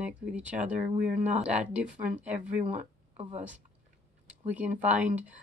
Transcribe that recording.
With each other. We are not that different, every one of us. We can find